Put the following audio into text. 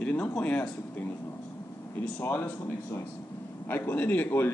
Ele não conhece o que tem nos nós. Ele só olha as conexões. Aí quando ele